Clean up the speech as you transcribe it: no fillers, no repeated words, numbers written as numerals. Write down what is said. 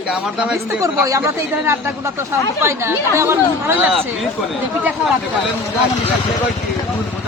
Miss তো করবোই, আমরা তো এই ধরনের আড্ডাগুলো তো সাধারণত পাই না, তাই আমার ভালোই লাগছে যে পিঠা খাওয়ার আড্ডা।